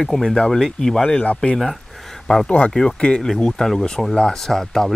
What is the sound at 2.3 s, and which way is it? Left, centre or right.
Speech, left.